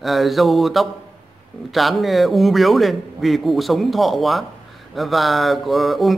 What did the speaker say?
Râu tóc trán u biếu lên vì cụ sống thọ quá và ôm.